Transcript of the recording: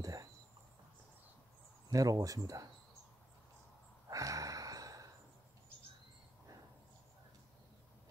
내려오고 있습니다.